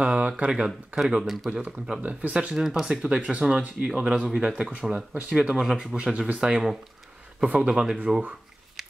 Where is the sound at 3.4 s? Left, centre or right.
Right.